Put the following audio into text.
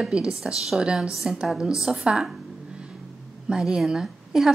Bira está chorando sentado no sofá. Mariana e